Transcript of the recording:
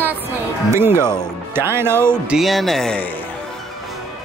Bingo! Dino DNA.